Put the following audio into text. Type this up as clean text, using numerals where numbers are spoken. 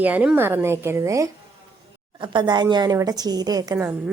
ചെയ്യാനും മറന്നേക്കരുതേ. അപ്പോൾ അതാ ഞാനിവിടെ ചീരയൊക്കെ നന്നായി.